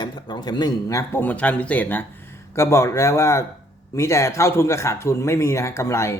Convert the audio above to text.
ม2แถม1นะโปรโมชั่นพิเศษนะ ก็บอกแล้วว่ามีแต่เท่าทุนกับขาดทุนไม่มีนะฮะกำไร